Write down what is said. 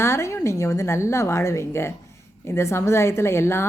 எல்லாரையும் நீங்கள் வந்து நல்லா வாழ வைங்க. இந்த சமுதாயத்தில் எல்லா.